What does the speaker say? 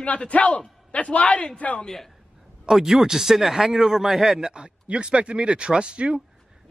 Not to tell him. That's why I didn't tell him yet. Oh, you were just sitting there hanging over my head, and you expected me to trust you?